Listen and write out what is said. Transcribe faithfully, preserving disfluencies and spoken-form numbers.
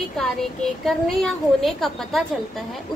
कार्य के करने या होने का पता चलता है।